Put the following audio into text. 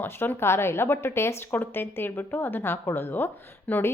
ಅಷ್ಟೊಂದು ಖಾರ ಇಲ್ಲ, ಬಟ್ ಟೇಸ್ಟ್ ಕೊಡುತ್ತೆ ಅಂತ ಹೇಳ್ಬಿಟ್ಟು ಅದನ್ನು ಹಾಕ್ಕೊಳ್ಳೋದು ನೋಡಿ.